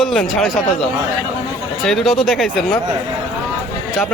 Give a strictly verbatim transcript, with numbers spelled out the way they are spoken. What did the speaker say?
বললেন সাড়ে সাত হাজার। আচ্ছা, এই দুটো তো দেখাইছেন না? আচ্ছা।